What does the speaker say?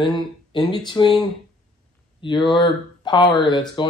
Then in between your power that's going